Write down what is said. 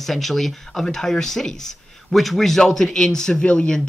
essentially, of entire cities, which resulted in civilian